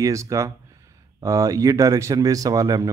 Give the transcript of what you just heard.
इसका। ये direction based सवाल है, हमने।